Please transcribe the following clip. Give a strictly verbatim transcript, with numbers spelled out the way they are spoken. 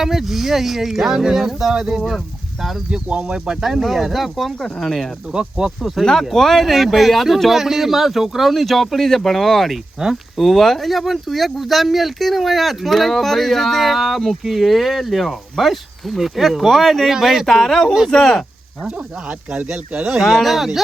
અમે જઈએ છીએ જા ને યાર, તારે તારું જે કોમ હોય પટાય ને યાર. જા કોમ કર. તાણે યાર. કોક કોક તો સહી યાર. ના કોઈ નહીં ભાઈ, આ તો ચોપડી છે, મારા છોકરાઓની ચોપડી છે ભણવા વાળી. હા? ઉવા. એટલે પણ તું એ ગુદામ મેલકી ને હોય હાથમાં લઈને ફરે લ્યો ભાઈ, છે તે. આ મૂકી એ લ્યો બસ. શું મેકી એ કોઈ નહીં ભાઈ, તારે શું છે? જો, હાથ ગલગલ કરો તાણે. યાર.